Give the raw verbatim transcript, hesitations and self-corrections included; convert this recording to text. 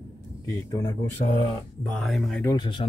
Dito na ko sa bahay mga idol, sa San